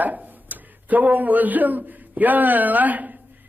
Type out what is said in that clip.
Tavuğumuzun yanına.